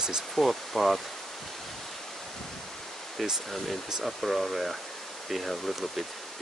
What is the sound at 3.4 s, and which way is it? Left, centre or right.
Speech, centre.